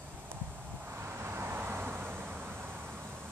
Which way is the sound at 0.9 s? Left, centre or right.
Right.